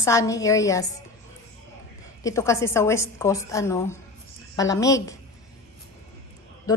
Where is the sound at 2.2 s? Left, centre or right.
Centre.